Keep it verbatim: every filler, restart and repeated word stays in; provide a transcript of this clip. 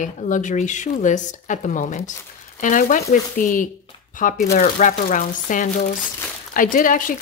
Luxury shoe list at the moment. And I went with the popular wraparound sandals. I did actually